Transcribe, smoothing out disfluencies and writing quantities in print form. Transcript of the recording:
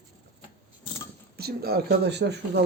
Şimdi arkadaşlar, şurada.